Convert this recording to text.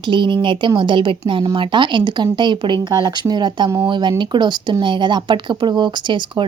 Cleaning అయితే మొదలుపెట్టినా అనమాట. ఎందుకంటే ఇప్పుడు ఇంకా లక్ష్మీ వ్రతము ఇవన్నీ కూడా వస్తున్నాయి కదా, అప్పటికప్పుడు వర్క్స్ చేసుకోవడం.